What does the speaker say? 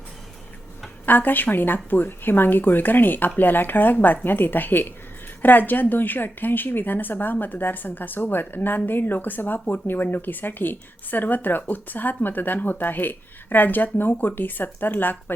आकाशवाणी नागपूर, हेमांगी कुलकर्णी आपल्याला ठळक बातम्या देत आहे. राज्यात 288 विधानसभा मतदारसंघासोबत नांदेड लोकसभा पोटनिवडणुकीसाठी सर्वत्र उत्साहात मतदान होत आहे. राज्यात 9 कोटी 70 लाख.